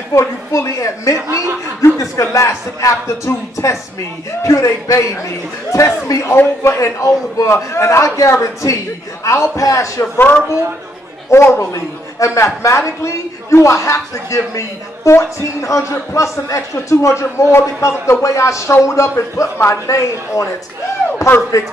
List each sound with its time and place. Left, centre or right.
0.1 s a man's voice: left
10.1 s speech: left
12.2 s a man's voice: left
21.5 s a man's voice: left